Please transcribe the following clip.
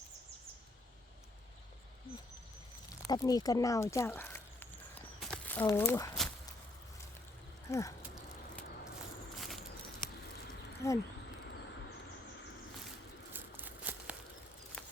ตัดนี้ก็เน่าเจ้า โอ้ หั้น